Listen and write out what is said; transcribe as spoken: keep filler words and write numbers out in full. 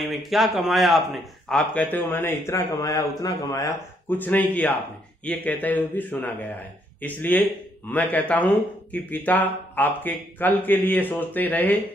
में क्या कमाया आपने? आप कहते हो मैंने इतना कमाया, उतना कमाया, कुछ नहीं किया आपने, ये कहते हुए भी सुना गया है। इसलिए मैं कहता हूं कि पिता आपके कल के लिए सोचते रहे।